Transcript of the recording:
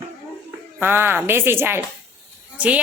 હા, બેસી ચાલ. જી.